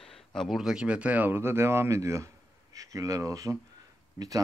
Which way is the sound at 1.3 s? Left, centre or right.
Right.